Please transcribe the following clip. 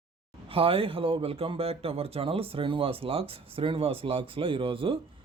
Hi, hello, welcome back to our channel Srinivas vlogs. Srinivas లాగ్స్లో ఈరోజు